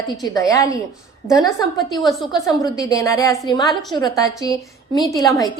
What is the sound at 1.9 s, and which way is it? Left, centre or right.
Speech, centre.